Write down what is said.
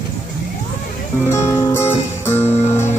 (no speech)